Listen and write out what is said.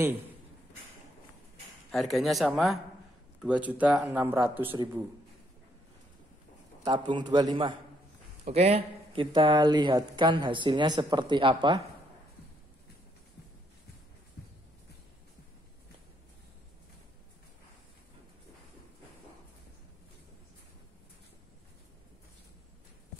Harganya sama 2.600.000. Tabung 25. Oke, kita lihatkan hasilnya seperti apa.